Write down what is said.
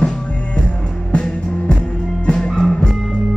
Yeah.